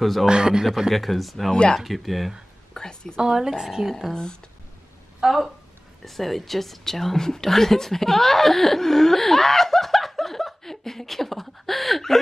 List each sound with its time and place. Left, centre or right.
0.0 s speech: centre
0.3 s speech: centre
0.9 s speech: centre
1.5 s speech: centre
1.8 s speech: centre
2.7 s whispering: centre
3.2 s speech: centre
4.1 s speech: centre
5.2 s a woman's voice: centre